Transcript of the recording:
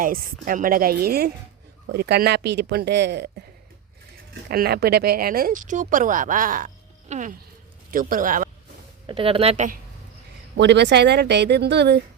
നമ്മുടെ കയ്യിൽ ഒരു കണ്ണാപ്പി ഇരിപ്പുണ്ട്. കണ്ണാപ്പിയുടെ പേരാണ് സൂപ്പർ വാവ. സൂപ്പർ വാവ. ഇട്ട് കിടന്നാട്ടെ. Body bus ആയതാരട്ടെ. ഇത് എന്തോ ഇത്?